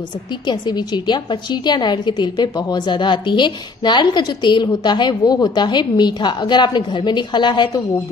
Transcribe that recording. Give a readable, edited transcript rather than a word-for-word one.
हो सकती कैसे भी चींटियां, पर चींटियां नारियल के तेल पे बहुत ज्यादा आती है। नारियल का जो तेल होता है वो होता है मीठा, अगर आपने घर में निकाला है तो वो।